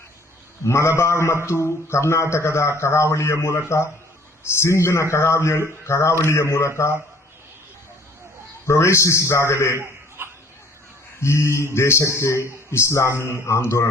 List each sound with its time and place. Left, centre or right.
0.6 s a man's voice: left
8.6 s a man's voice: left
10.2 s a sound: right
11.2 s a man's voice: left